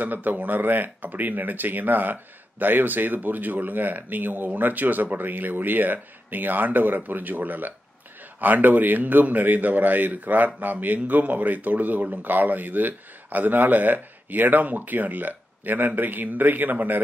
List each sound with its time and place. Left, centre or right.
0.0 s a man's voice: right